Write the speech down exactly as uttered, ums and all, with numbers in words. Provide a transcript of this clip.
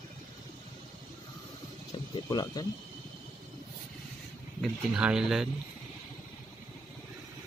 Cantik pula kan? Genting Highland.